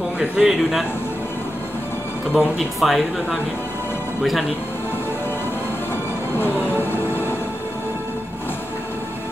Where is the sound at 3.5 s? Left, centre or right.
Left.